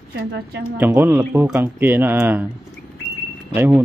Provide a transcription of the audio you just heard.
Cov nqaub no los puag hu kas kes no. Lawv hu.